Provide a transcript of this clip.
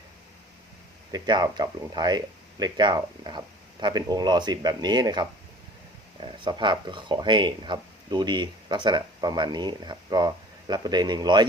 เลข9กับลงท้ายเลข9นะครับ ถ้าเป็นองค์รอ10แบบนี้นะครับ สภาพก็ขอให้นะครับดูดีลักษณะประมาณนี้นะครับ ก็รับไปเลย